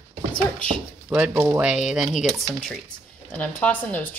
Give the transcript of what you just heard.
Search. Good boy. Then he gets some treats. And I'm tossing those